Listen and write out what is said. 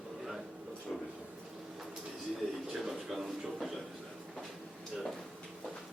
Aynen. Çok güzel. Ezine ilçe başkanımız çok güzel izler. Evet.